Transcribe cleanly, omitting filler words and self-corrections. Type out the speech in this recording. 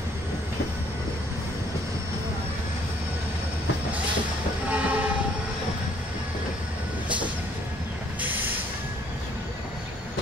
(no speech)